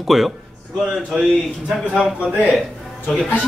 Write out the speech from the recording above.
거예요? 그거는 저희 김창규 사원 건데 저게 80.